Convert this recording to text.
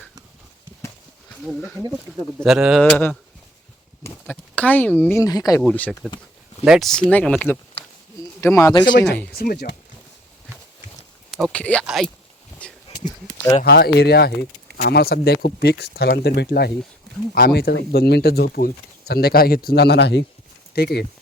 तर आता काय मी नाही काय बोलू शकत. दॅट्स नाही का, मतलब तो माझा विषय नाही. समज. Okay I. तर हा एरिया आहे. आम्हाला सध्या खूप एक स्थलांतर भेटलं आहे. आम्ही इथं 2 मिनटं झोपून संध्याकाळी इथून जाणार आहे. ठीक आहे.